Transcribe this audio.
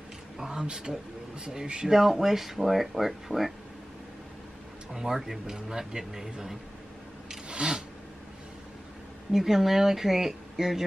Oh, I'm stuck doing the same shit. Don't wish for it, work for it. I'm working, but I'm not getting anything. You can literally create your